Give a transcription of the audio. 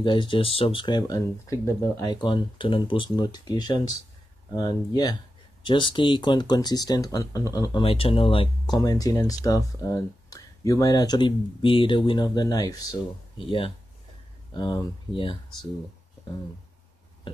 Guys just subscribe and click the bell icon, turn on post notifications, and yeah, just stay consistent on my channel, like commenting and stuff, and you might actually be the winner of the knife. So yeah, so.